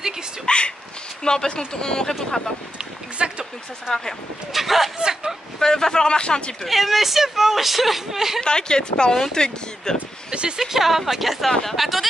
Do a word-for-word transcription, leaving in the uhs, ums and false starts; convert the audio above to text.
Des questions. Non, parce qu'on on répondra pas. Exactement. Donc ça sert à rien. Va, va falloir marcher un petit peu. Et mais je sais pas où je vais. T'inquiète pas, on te guide. Je sais qu'il y a un magasin là. Attendez.